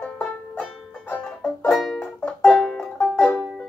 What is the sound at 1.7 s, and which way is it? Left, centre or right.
Music, centre.